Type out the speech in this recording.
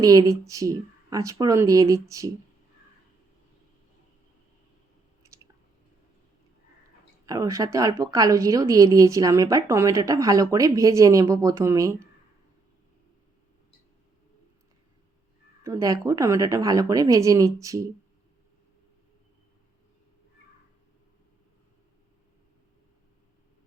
দিয়ে দিচ্ছি, পাঁচফোড়ন দিয়ে দিচ্ছি। আর ওর সাথে অল্প কালো জিরেও দিয়ে দিয়েছিলাম। এবার টমেটোটা ভালো করে ভেজে নেব প্রথমে। তো দেখো টমেটোটা ভালো করে ভেজে নিচ্ছি।